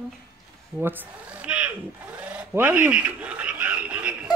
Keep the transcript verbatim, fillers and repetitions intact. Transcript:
What's... Why are you...